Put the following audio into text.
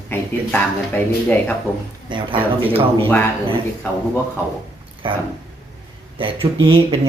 ให้ติดตามกันไปเรื่อยๆครับผม แนวทางก็มีเข้ามี ว่าเออมันจะเข้าหรือบ่เข้า ครับ แต่ชุดนี้เป็น